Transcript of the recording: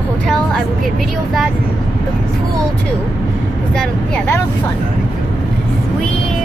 Hotel. I will get video of that and the pool too. That'll be fun. We